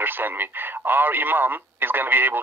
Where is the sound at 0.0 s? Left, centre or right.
Right.